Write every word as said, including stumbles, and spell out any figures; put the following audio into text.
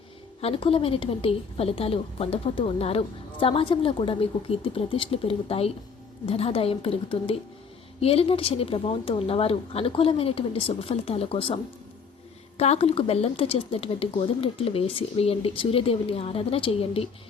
అనుకూలమైనటువంటి ఫలితాలు పొందబోతూ ఉన్నారు. సమాజంలో కూడా మీకు కీర్తి ప్రతిష్టలు పెరుగుతాయి, ధనాదాయం పెరుగుతుంది. ఏలినాటి శని ప్రభావంతో ఉన్నవారు అనుకూలమైనటువంటి శుభ ఫలితాల కోసం కాకులకు బెల్లంతో చేసినటువంటి గోధుమ రొట్టెలు వేసి వేయండి. సూర్యదేవుని ఆరాధన చేయండి.